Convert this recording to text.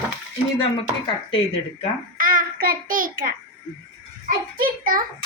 ഇനി നമുക്ക് കട്ട് ചെയ്തെടുക്കാം. ആ, കട്ട്. അച്ചിട്ടോ.